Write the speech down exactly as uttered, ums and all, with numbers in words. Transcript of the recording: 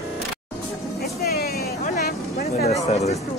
Este, hola, buenas, tardes. Buenas tardes. Este es tu